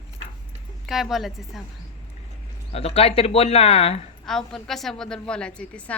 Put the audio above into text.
काय बोलायचं सांगा. आता काहीतरी बोल ना. अहो, पण कशाबद्दल बोलायचं ते सांग.